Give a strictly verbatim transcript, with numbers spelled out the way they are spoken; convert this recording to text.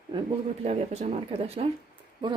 Bulgur pilav yapacağım arkadaşlar.